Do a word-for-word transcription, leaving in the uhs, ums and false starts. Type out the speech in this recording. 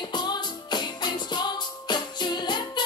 On, keeping strong. Don't you let the